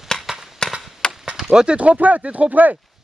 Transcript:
Oh, t'es trop près, t'es trop près.